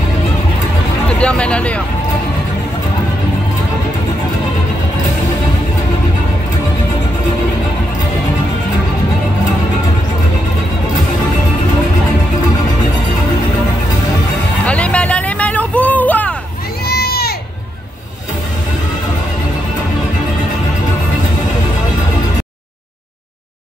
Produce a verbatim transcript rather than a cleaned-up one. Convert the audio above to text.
C'est bien Mel, allez. Hein. Allez Mel, allez Mel, au bout.